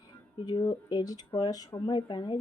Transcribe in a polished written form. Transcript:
Video edit করার সময় পাই না।